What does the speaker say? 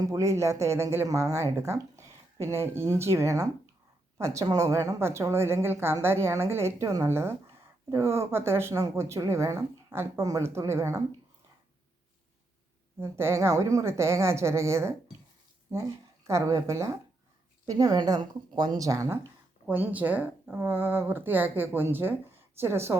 പുളിയില്ലാത്ത ഏതെങ്കിലും മാങ്ങ എടുക്കാം. പിന്നെ ഇഞ്ചി വേണം, പച്ചമുളക് വേണം. പച്ചമുളക് ഇല്ലെങ്കിൽ കാന്താരിയാണെങ്കിൽ ഏറ്റവും നല്ലത്. ഒരു 10 കഷ്ണം കൊച്ചുള്ളി വേണം, അല്പം വെളുത്തുള്ളി വേണം, തേങ്ങ ഒരു മുറി തേങ്ങ ചിരകിയത്, പിന്നെ കറിവേപ്പില. പിന്നെ വേണ്ടത് നമുക്ക് കൊഞ്ചാണ്. കൊഞ്ച് വൃത്തിയാക്കിയ കൊഞ്ച് ഇച്ചിരി.